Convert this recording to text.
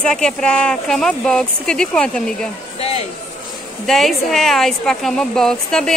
Isso aqui é pra cama box. Fica de quanto, amiga? 10. R$ 10 pra cama box. Também.